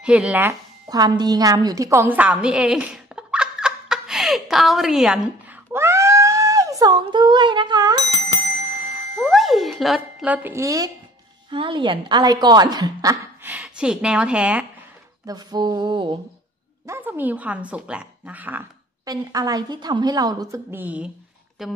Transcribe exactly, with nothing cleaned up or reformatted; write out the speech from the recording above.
เห็นแล้วความดีงามอยู่ที่กองสามนี่เอง เก้าเหรียญว้ายสองถ้วยนะคะ อุ้ยเลิศเลิศไปอีกห้าเหรียญอะไรก่อน ฉีกแนวแท้ The Fool น่าจะมีความสุขแหละนะคะ เป็นอะไรที่ทำให้เรารู้สึกดี